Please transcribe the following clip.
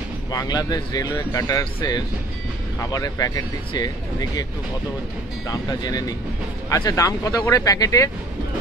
Bangladesh railway ক্যাটারার্সের খাবারের packet দিচ্ছে, দেখি একটু কত দামটা জেনে নিই। আচ্ছা, দাম কত করে প্যাকেটে?